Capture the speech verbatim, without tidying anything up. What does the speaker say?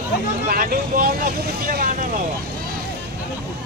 Pandu ball ରଖିବୁ, ସିଏ ବାଣ୍ଡ ନବ।